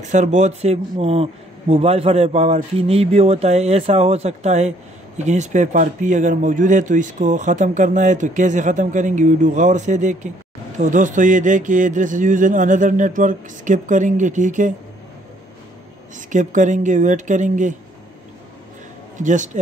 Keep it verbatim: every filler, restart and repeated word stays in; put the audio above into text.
अक्सर बहुत से मोबाइल पर F R P नहीं भी होता है, ऐसा हो सकता है, लेकिन इस पर F R P अगर मौजूद है तो इसको ख़त्म करना है। तो कैसे ख़त्म करेंगे, वीडियो गौर से देखें। तो दोस्तों ये देखिए, this is use another network, skip करेंगे, ठीक है, स्किप करेंगे, वेट करेंगे, जस्ट।